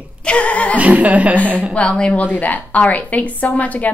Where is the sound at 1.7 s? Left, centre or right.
Left.